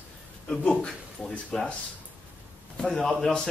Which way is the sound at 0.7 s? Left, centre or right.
Centre.